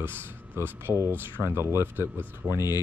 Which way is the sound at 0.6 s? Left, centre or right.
Right.